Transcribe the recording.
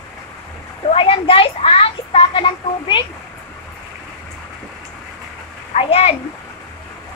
So ayan guys, ang istaka ng tubig. Ayan.